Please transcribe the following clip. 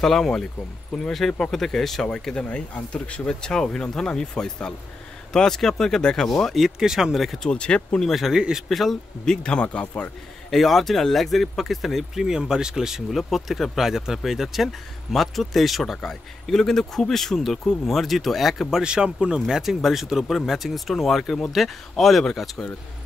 সালামু আলাইকুম। পূর্ণিমা শাড়ির পক্ষ থেকে সবাইকে জানাই আন্তরিক শুভেচ্ছা অভিনন্দন। আমি ফয়সাল। তো আজকে আপনাকে দেখাবো ঈদকে সামনে রেখে চলছে পূর্ণিমা শাড়ির স্পেশাল বিগ ধামাকা অফার। এই original luxury Pakistani premium বারিশ কালেকশনগুলো প্রত্যেকটা প্রাইস আপনারা পেয়ে যাচ্ছেন মাত্র 2300 টাকায়। এগুলো কিন্তু খুবই সুন্দর, খুব মার্জিত, একবারে সম্পূর্ণ ম্যাচিং বারিশ সুতোর উপরে ম্যাচিং স্টোন ওয়ার্কের মধ্যে অল ওভার কাজ করে।